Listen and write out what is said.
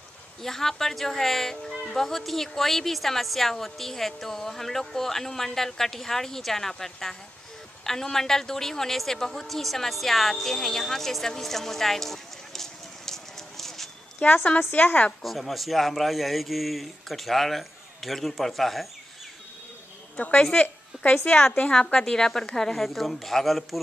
यहाँ पर जो है बहुत ही कोई भी समस्या होती है तो हम लोग को अनुमंडल कटिहार ही जाना पड़ता है। अनुमंडल दूरी होने से बहुत ही समस्या आते हैं यहाँ के सभी समुदाय को। क्या समस्या है आपको? समस्या हमारा यही कि कटिहार ढेर दूर पड़ता है। तो कैसे कैसे आते हैं? आपका दीरा पर घर है तो? एकदम भागलपुर।